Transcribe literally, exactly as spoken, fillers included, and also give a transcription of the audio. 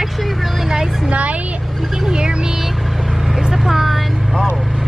Actually, really nice night. If you can hear me, here's the pond. Oh.